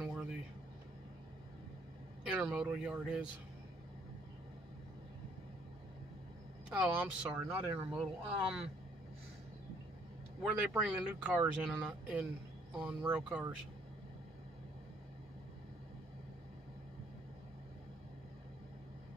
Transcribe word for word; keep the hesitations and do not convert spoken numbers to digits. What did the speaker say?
Where the intermodal yard is. Oh, I'm sorry, not intermodal. Um, where they bring the new cars in and in on rail cars.